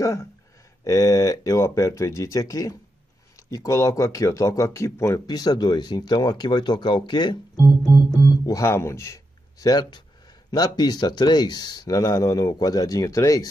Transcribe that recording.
Eu aperto Edit aqui e coloco aqui, ó, toco aqui, ponho pista 2. Então aqui vai tocar o quê? O Hammond, certo? Na pista 3, no quadradinho 3,